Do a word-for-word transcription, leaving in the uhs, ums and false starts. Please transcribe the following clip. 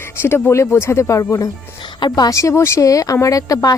সেটা বলে বোঝাতে পারবো না। আর বাসে বসে আমার একটা বাস।